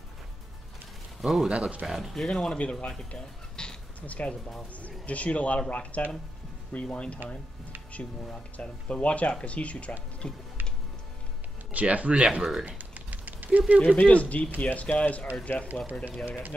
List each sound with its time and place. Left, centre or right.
1.2 s speech: centre
1.5 s speech: right
1.9 s speech: centre
2.2 s speech: centre
2.5 s speech: left
4.0 s speech: left
8.5 s speech: left
11.7 s speech: right
12.6 s typing: right
13.7 s speech: left
15.5 s speech: left